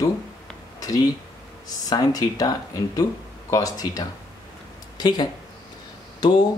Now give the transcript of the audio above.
3 sine theta into cos theta, ठीक है। तो।